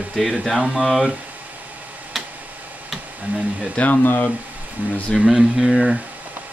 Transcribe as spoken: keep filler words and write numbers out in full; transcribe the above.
Data download, and then you hit download. I'm gonna zoom in here.